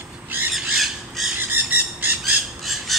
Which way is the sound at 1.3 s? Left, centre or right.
Right.